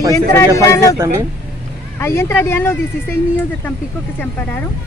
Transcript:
Ahí entrarían los 16 niños de Tampico que se ampararon.